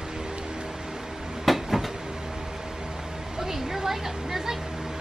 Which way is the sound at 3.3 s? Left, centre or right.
Centre.